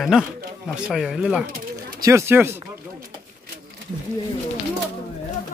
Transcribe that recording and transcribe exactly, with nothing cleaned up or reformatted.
होइन? ल सही है ल, चियर्स चियर्स।